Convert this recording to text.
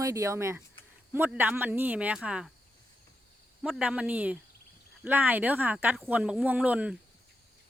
วยเดียวแม่ มดดำอันนี้แม่ค่ะ มดดำอันนี้ ลายเด้อค่ะ กัดขวนบักม่วงหล่น